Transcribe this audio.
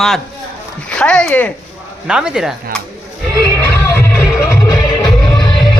काय है ये? नाम है तेरा? हाँ.